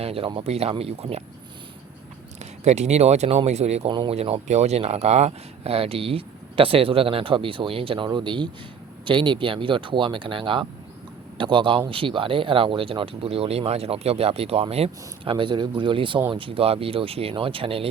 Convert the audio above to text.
ကျွန်တော်မပေးထားမိဘူးခင်ဗျ။ကဲဒီနေ့တော့ကျွန်တော်မိတ်ဆွေတွေအကုန်လုံးကိုကျွန်တော်ပြောချင်တာကအဲဒီ10ဆိုတဲ့ဂဏန်းထွက်ပြီဆိုရင်ကျွန်တော်တို့ဒီကျိန်းတွေပြန်ပြီးတော့ထိုးရမယ့်ဂဏန်းကတကွက်ကောင်းရှိပါတယ်အဲ့ဒါကိုလည်းကျွန်တော်ဒီဗီဒီယိုလေးမှာကျွန်တော်ပြောပြပေးသွားမယ်။အဲမိတ်ဆွေတွေဗီဒီယိုလေးဆုံးအောင်ကြည့်သွားပြီးလို့ရှိရင်တော့ channel လေး